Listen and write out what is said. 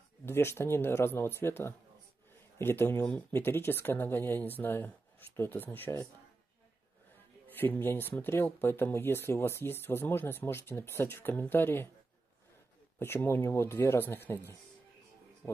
Две штанины разного цвета. Или это у него металлическая нога, я не знаю, что это означает. Фильм я не смотрел, поэтому если у вас есть возможность, можете написать в комментарии, почему у него две разных ноги.